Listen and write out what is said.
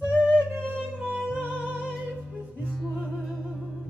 Singing my life with his words.